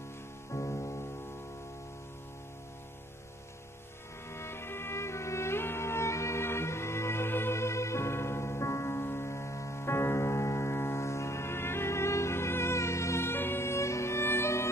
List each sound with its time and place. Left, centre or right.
0.5 s music: left
4.3 s music: left